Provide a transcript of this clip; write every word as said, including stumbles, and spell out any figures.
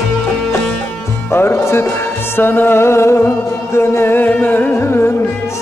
Artık sana dönemem.